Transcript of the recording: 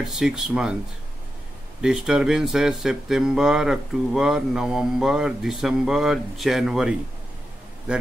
6 month. Disturbance है सितंबर, अक्टूबर, नवंबर, दिसंबर, जनवरी।